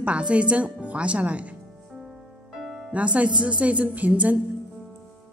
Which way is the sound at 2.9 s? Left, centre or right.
Right.